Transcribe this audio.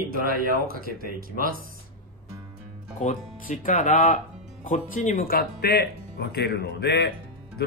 ドライヤーをかけていきます。こっちからこっちに向かって分けるので、ド